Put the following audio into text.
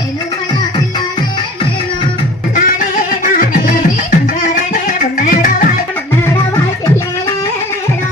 நானே நானே சங்கரனே முன்னடவாய் முன்னடவாய்.